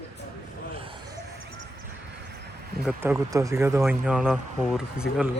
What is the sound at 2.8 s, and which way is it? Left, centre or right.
Speech, centre.